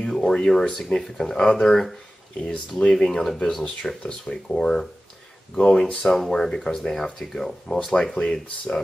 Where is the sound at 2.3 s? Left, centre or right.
Left.